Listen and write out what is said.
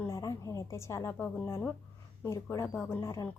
ఉన్నారా? నేనైతే చాలా బాగున్నాను. మీరు కూడా బాగున్నారు.